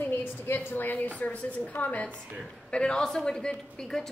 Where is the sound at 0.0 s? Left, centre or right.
Left.